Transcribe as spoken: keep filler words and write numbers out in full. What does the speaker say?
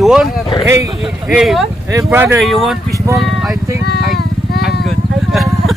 You want? Hey, hey, hey, brother, you want fishball? I think I, I'm good.